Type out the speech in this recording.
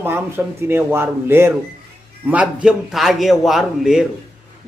మాంసం తినేవారు లేరు, మద్యం తాగేవారు లేరు.